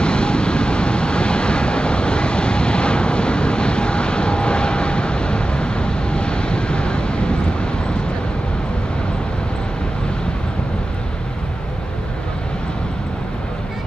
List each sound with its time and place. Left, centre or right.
0.0 s vehicle: left